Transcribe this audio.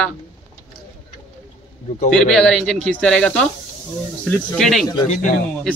फिर भी अगर इंजन खींचता रहेगा तो स्किडिंग।